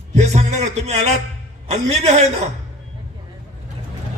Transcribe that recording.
हे सांगण्याकडे तुम्ही आलात आणि मी बी आहे ना.